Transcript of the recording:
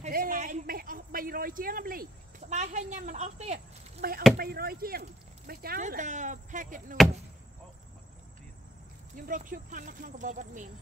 ហើយស្បែក អញបេះអស់300ជាងហ៎លី ស្បែកឲ្យញ៉ាំមិនអស់ទៀត បេះអស់300ជាងបេះចោល The packet noodle ខ្ញុំរក coupon នៅក្នុងកាបូបអត់មាន។